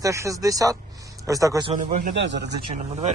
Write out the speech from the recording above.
360. Ось так ось вони виглядають. Зараз зачинимо двері.